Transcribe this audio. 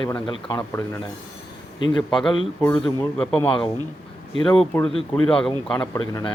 பாலைவனங்கள் காணப்படுகின்றன. இங்கு பகல் பொழுது வெப்பமாகவும் இரவு பொழுது குளிராகவும் காணப்படுகின்றன.